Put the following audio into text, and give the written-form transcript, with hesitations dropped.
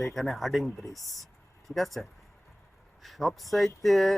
এখানে Hardinge bridge, ঠিক আছে। সবচাইতে